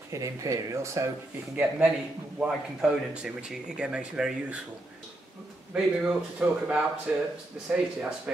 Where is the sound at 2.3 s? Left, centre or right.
Centre.